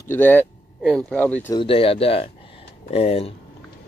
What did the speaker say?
That, and probably to the day I die. And